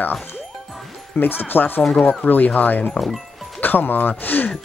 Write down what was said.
It makes the platform go up really high and oh, come on.